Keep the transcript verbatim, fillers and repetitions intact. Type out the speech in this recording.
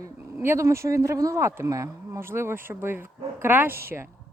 Я думаю, що він ревнуватиме. Можливо, щоб краще.